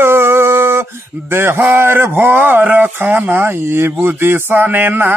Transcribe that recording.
দেহের ভরসা নাই, বুজিছানে নাই?